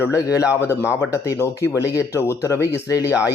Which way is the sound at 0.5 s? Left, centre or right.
Left.